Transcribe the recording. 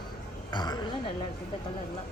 இதெல்லாம் நல்லா இருக்கு இந்த கலர்லாம்.